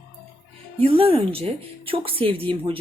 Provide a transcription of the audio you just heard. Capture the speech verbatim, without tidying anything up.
Yıllar önce çok sevdiğim.